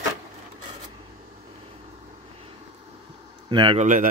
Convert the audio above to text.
Now I've got to let that